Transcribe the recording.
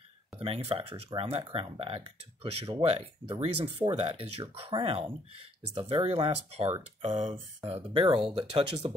The manufacturers ground that crown back to push it away. The reason for that is your crown is the very last part of the barrel that touches the